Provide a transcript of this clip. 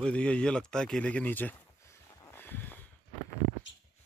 देखिए ये लगता है केले के नीचे।